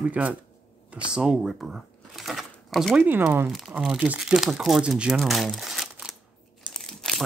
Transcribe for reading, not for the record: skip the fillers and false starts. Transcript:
We got the Soul Ripper. I was waiting on just different cards in general.